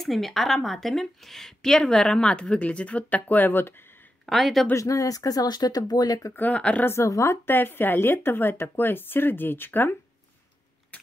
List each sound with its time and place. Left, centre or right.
0.0 s a woman's voice: centre; by 3.7 s left
4.3 s speech: centre
4.7 s speech: left
6.3 s speech: left
6.9 s speech: left
7.4 s speech: left